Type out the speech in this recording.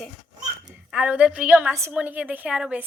আর ওদের প্রিয় মাসিমণিকে দেখে আরো বেশি।